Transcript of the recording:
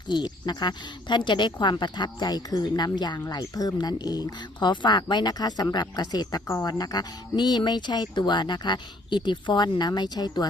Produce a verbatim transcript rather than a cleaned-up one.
กรีดนะคะ ท่านจะได้ความประทับใจคือน้ำยางไหลเพิ่มนั่นเอง ขอฝากไว้นะคะสำหรับเกษตรกรนะคะ นี่ไม่ใช่ตัวนะคะอิติฟอนนะไม่ใช่ตัว